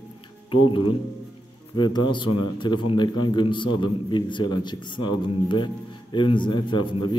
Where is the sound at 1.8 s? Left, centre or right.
Centre.